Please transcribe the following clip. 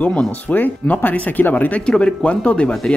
Cómo nos fue. No aparece aquí la barrita. Quiero ver cuánto de batería.